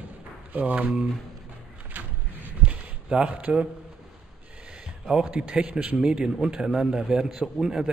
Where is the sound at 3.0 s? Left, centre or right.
Centre.